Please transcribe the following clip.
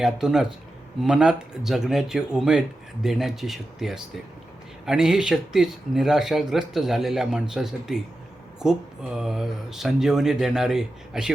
यातूनच मनात जगण्याची उमेद देण्याची शक्ती असते आणि ही शक्तीच निराशाग्रस्त झालेल्या माणसासाठी खूप संजीवनी देणारी अशी.